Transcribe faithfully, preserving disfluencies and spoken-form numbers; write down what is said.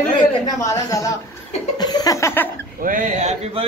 कितना मारा साला। ओए हैप्पी।